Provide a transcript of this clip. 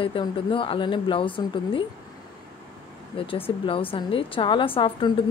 అయితే ఉంటుందో అలానే బ్లౌజ్ ఉంటుంది. ఇది వచ్చేసి బ్లౌజ్ అండి, చాలా సాఫ్ట్ ఉంటుంది.